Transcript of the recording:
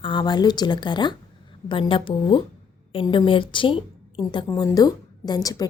ఆవాలు, జీలకర్ర, బండ పువ్వు, ఎండుమిర్చి ఇంతకుముందు దంచి.